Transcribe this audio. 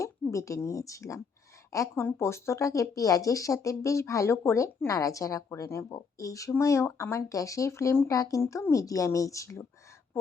বেটে নিয়েছিলাম। এখন পোস্তটাকে পেঁয়াজের সাথে বেশ ভালো করে নাড়াচাড়া করে নেব। এই সময়েও আমার গ্যাসের ফ্লেমটা কিন্তু মিডিয়ামেই ছিল।